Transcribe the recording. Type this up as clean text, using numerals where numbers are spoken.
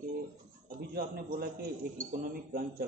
कि अभी जो आपने बोला कि एक इकोनॉमिक क्रंच चल।